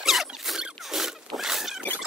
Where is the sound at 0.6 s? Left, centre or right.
Centre.